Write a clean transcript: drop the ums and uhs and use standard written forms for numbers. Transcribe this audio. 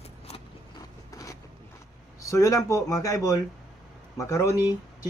So yun lang po mga ka-eyeball, macaroni.